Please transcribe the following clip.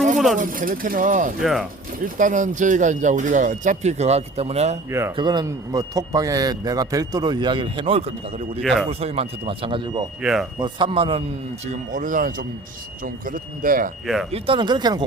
보다 텔레크는 예. 일단은 저희가 이제 우리가 어차피 그거 하기 때문에 예. 그거는 뭐 톡방에 내가 별도로 이야기를 해 놓을 겁니다. 그리고 우리 예. 단골 손님한테도 마찬가지고 예. 뭐 3만 원 지금 오르자는 좀 그렇던데 예. 일단은 그렇게는.